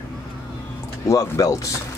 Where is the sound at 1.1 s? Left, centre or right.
Left.